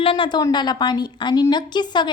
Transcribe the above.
ना तोंडाला पाणी आणि नक्कीच सगळ्या.